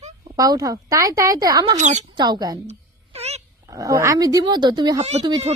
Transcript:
পা উঠাও। তাই তাই তাই, আমার হাত চাও কেন? আমি দিব তো, তুমি হাত, তুমি ঠোঁট।